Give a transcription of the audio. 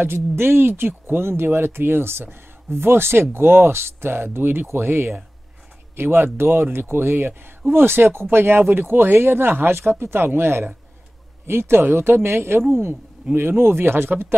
Desde quando eu era criança. Você gosta do Eli Corrêa? Eu adoro Eli Corrêa. Você acompanhava o Eli Corrêa na Rádio Capital, não era? Então, eu também, eu não ouvia a Rádio Capital.